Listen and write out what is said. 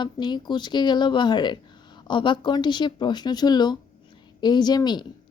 আপনি কুঁচকে গেল বাহারের। অবাক কণ্ঠে সে প্রশ্ন ছুড়ল, এই যে মি।